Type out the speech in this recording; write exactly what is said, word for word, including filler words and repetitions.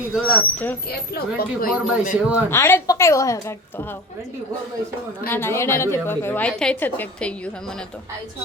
કલાક. જો. કેટલો twenty four by seven. આણે જ પકાવ્યો હે કાંઈક તો હાવ. Twenty four by seven. ના ના, એને નથી પકાવ્યો, આઈ થાય જ કંઈક થઈ ગયું છે મને તો.